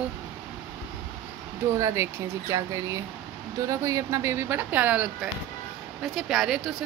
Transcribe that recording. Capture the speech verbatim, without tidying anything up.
डोरा देखें जी क्या करिए। डोरा को ये अपना बेबी बड़ा प्यारा लगता है। वैसे प्यारे तो।